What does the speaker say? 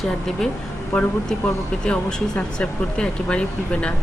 Share দেবে। পরবর্তী পর্ব পেতে অবশ্যই সাবস্ক্রাইব করতে একেবারেই ভুলবে না।